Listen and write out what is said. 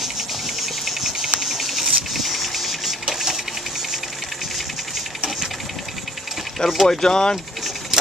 That a boy, John.